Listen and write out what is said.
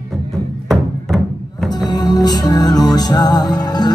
听雪落下。